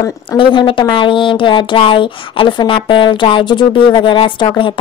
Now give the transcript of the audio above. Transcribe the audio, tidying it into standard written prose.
मेरे घर में tamarind, dry elephant apple, dry jujube वगैरह स्टॉक रहता।